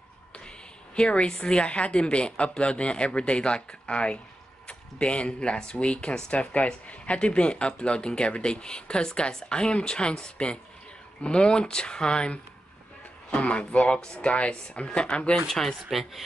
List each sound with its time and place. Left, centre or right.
0.9 s speech: centre
15.4 s speech: centre